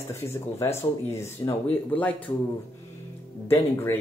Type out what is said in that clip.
The physical vessel is, you know, we like to denigrate.